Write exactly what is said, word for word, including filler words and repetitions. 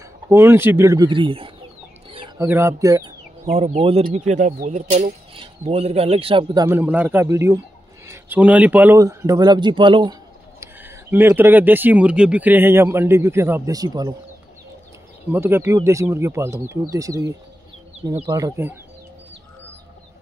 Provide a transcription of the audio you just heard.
कौन सी ब्रीड बिक रही है। अगर आपके और बॉयलर बिक रहा था बॉयलर पालो, बॉयलर का अलग हिसाब किताब मैंने बना रखा वीडियो। सोनाली पालो, डबल अफ जी पालो। मेरे तरह के देसी मुर्गे बिक रहे हैं या अंडे बिक रहे हैं तो आप देसी पालो। मैं तो क्या प्योर देसी मुर्गे पालता हूँ, प्योर देसी तो ये मैंने पाल रखे हैं।